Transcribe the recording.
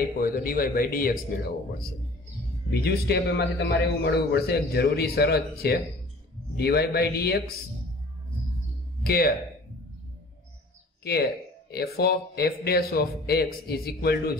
આપ્યો હોય તો DY by dx મેળવવો પડશે. બીજું સ્ટેપ એમાંથી તમારે એવું મેળવવું પડશે, એક જરૂરી શરત છે, DY by dx કે f dash of x is equal to.